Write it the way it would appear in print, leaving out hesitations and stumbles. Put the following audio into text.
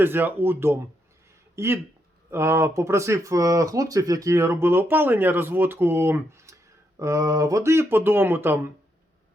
У дом. І попросив хлопців, які робили опалення, розводку води по дому там.